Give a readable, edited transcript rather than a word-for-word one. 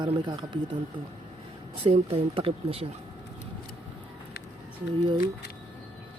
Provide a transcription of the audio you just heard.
Para may kakapitan to. Same time, takip na siya. So, yun.